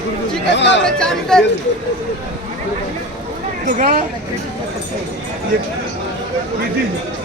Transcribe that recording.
तो का ये।